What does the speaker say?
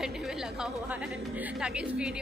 करने में लगा हुआ है ताकि इस वीडियो।